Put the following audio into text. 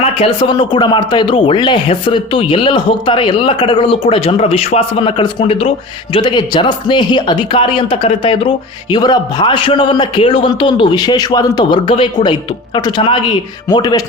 ಕೆಲಸವನ್ನು ಕೂಡ ಮಾಡ್ತಾ ಇದ್ರು, ಒಳ್ಳೆ ಹೆಸರಿತ್ತು. ಎಲ್ಲೆಲ್ಲಿ ಹೋಗ್ತಾರೆ ಎಲ್ಲ ಕಡೆಗಳಲ್ಲೂ ಕೂಡ ಜನರ ವಿಶ್ವಾಸವನ್ನ ಕಳಿಸ್ಕೊಂಡಿದ್ರು. ಜೊತೆಗೆ ಜನಸ್ನೇಹಿ ಅಧಿಕಾರಿ ಅಂತ ಕರಿತಾ ಇದ್ರು. ಇವರ ಭಾಷಣವನ್ನ ಕೇಳುವಂತ ಒಂದು ವಿಶೇಷವಾದಂಥ ವರ್ಗವೇ ಕೂಡ ಇತ್ತು. ಅಷ್ಟು ಚೆನ್ನಾಗಿ ಮೋಟಿವೇಶನಲ್.